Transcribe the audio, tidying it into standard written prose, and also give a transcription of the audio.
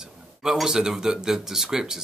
But also the script is.